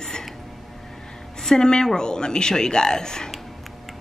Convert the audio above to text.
Cinnamon roll. Let me show you guys.